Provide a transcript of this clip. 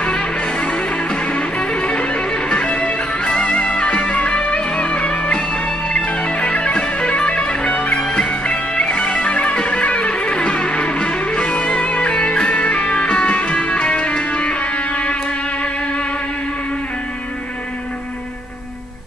(no speech)